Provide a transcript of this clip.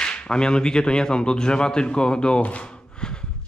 A mianowicie to nie są do drzewa, tylko do